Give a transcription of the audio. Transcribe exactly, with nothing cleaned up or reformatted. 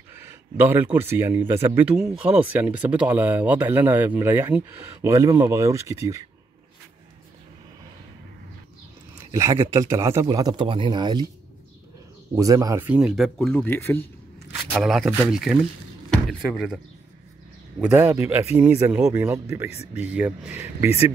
ظهر الكرسي، يعني بثبته خلاص، يعني بثبته على وضع اللي أنا مريحني، وغالبا ما بغيروش كتير. الحاجة الثالثة العتب، والعتب طبعا هنا عالي، وزي ما عارفين الباب كله بيقفل على العتب ده بالكامل، الفبر ده، وده بيبقى فيه ميزة ان هو بينض بيبقى بي بيسيب.